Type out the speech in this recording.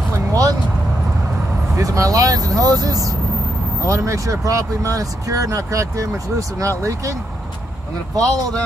One. These are my lines and hoses. I want to make sure they're properly mounted, secure, not cracked, damaged, loose, and not leaking. I'm going to follow them.